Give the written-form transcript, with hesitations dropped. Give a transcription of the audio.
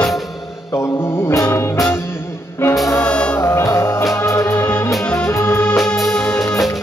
当阮心爱。